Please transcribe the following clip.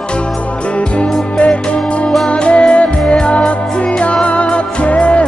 Le lupe ua lele atu ia te.